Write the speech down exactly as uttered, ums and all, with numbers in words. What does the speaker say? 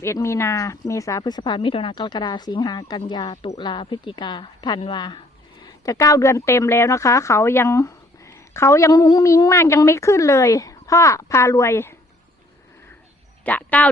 เอ็ดมีนา เมษาพฤษภามิถุนากรกฎาสิงหากันยาตุลาพฤศจิกาธันวา จะเก้าเดือนเต็มแล้วนะคะ เขายัง เขายังมุ้งมิ้งมากยังไม่ขึ้นเลย พ่อพารวย จะเก้า